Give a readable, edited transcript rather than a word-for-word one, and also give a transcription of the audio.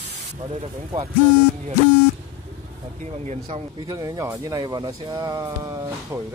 Và đây là cánh quạt nghiền. Và khi mà nghiền xong, kích thước nó nhỏ như này và nó sẽ thổi.